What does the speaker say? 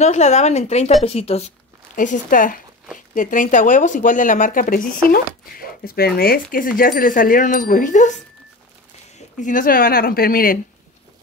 Nos la daban en 30 pesitos. Es esta de 30 huevos, igual de la marca Precisísimo. Espérenme, es que ya se le salieron unos huevitos. Y si no se me van a romper, miren.